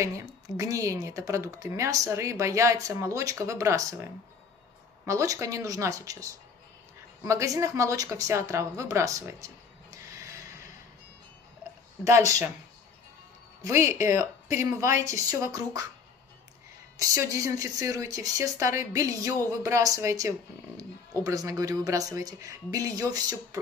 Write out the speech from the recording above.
Гниение – это продукты мяса, рыба, яйца, молочка выбрасываем. Молочка не нужна сейчас. В магазинах молочка вся отрава, выбрасывайте. Дальше. Вы перемываете все вокруг, все дезинфицируете, все старое белье выбрасываете, образно говорю, выбрасываете, белье все.